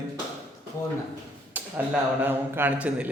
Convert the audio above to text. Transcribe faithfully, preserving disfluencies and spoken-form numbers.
അല്ല, അവനെ അവൻ കാണിച്ചെന്നില്ലേ?